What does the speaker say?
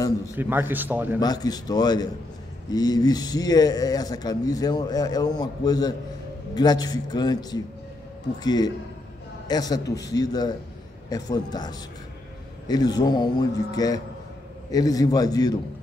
Anos. Que marca história, né? Marca história. E vestir essa camisa é uma coisa gratificante, porque essa torcida é fantástica. Eles vão aonde quer, eles invadiram.